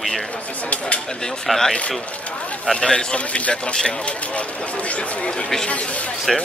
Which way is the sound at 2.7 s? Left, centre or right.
Left.